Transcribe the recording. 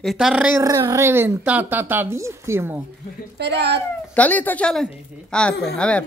Está re, re, reventatadísimo. Pero... ¿Está listo, Chale? Sí, sí. Ah, pues, a ver.